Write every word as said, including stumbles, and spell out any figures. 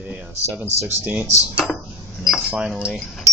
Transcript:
A seven sixteenths, and then finally.